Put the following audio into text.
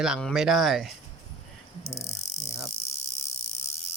หลังไม่ได้ นี่ครับ